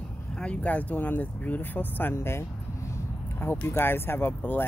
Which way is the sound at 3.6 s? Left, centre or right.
Left.